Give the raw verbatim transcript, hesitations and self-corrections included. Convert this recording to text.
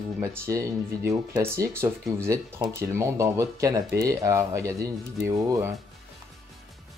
Vous matiez une vidéo classique, sauf que vous êtes tranquillement dans votre canapé à regarder une vidéo. Hein.